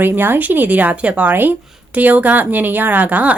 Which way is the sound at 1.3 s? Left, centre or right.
Right.